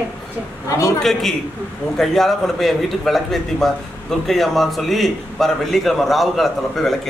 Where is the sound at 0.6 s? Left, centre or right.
Left.